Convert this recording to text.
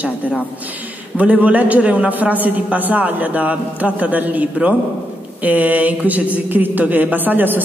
Eccetera. Volevo leggere una frase di Basaglia tratta dal libro, in cui c'è scritto che Basaglia